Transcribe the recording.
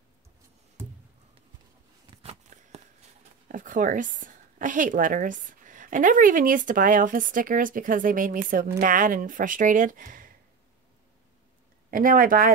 Of course. I hate letters. I never even used to buy Elfa stickers because they made me so mad and frustrated. And now I buy